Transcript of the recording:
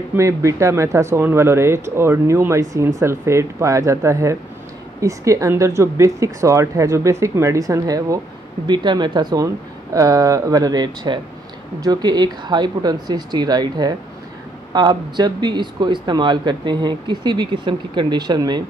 में betamethasone valerate और neomycin sulphate पाया जाता है। इसके अंदर जो बेसिक सॉल्ट है, जो बेसिक मेडिसिन है, वो बीटामेथासोन वैलेरेट है, जो कि एक high potency steroid है। आप जब भी इसको इस्तेमाल करते हैं किसी भी किस्म की कंडीशन में।